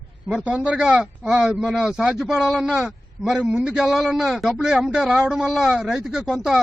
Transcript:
మరి తొందరగా మన సాధ్యపడాలన్నా మరి ముందుకెళ్లాలన్నా డబ్బులు ఎమ్మటే రావడం వల్ల రైతుకి కొంత.